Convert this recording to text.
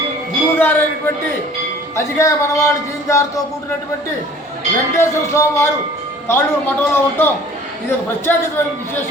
గురువు గారైనటువంటి అజిగాయ మనవాడి జీవి గారితో కూడినటువంటి వెంకటేశ్వర స్వామి వారు తాళ్ళూరు మఠంలో ఉండటం ఇది ఒక ప్రత్యేకమైన విశేషం.